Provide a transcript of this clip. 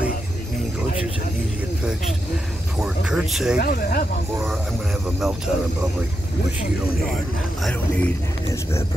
Meaning glitches that need to get fixed for Kurt's sake, or I'm going to have a meltdown in public, which you don't need, I don't need, and it's bad.